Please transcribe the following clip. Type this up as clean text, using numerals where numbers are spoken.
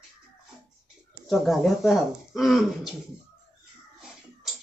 ચોક ગાલે હતા હારું.